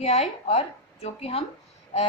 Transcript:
और जो कि हम